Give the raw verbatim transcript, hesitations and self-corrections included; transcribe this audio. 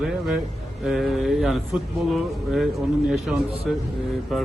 Ve e, yani futbolu ve onun yaşantısı, e,